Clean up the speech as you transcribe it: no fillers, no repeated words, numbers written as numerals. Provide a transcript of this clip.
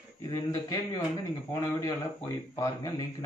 இந்த கேள்வி வந்து நீங்கள் போன வீடியோவில் போய் பாருங்கள், லிங்க்.